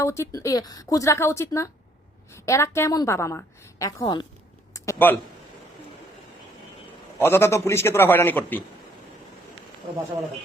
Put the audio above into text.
উচিত, খোঁজ রাখা উচিত না? এরা কেমন বাবা মা এখন? বল, অযথা তো পুলিশকে তোরা হয়রানি করতি।